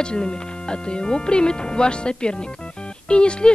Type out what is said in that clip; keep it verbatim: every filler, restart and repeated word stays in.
А то его примет ваш соперник. И не слишком.